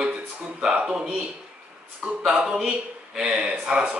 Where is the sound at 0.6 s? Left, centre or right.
Centre.